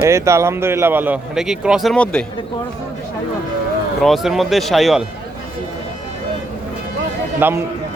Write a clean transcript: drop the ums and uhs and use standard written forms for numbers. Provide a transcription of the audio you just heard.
এই তো আলহামদুলিল্লাহ ভালো। এটা কি ক্রসের মধ্যে? ক্রসের মধ্যে সাইওয়াল। দাম।